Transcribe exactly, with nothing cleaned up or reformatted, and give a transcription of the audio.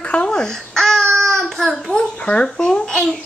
Color? Um, purple. Purple? And